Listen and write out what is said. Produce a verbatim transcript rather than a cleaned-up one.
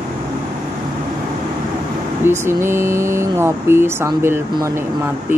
Di sini ngopi sambil menikmati.